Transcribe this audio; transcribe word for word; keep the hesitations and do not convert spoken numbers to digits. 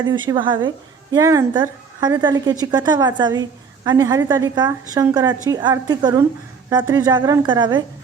दिवशी व्हावे. यानंतर हरितालिकेची कथा वाचावी आणि हरितालिका शंकराची आरती करून रात्री जागरण करावे.